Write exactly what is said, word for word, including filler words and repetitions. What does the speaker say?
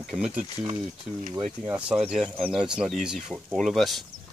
Committed to, to waiting outside here. I know it's not easy for all of us.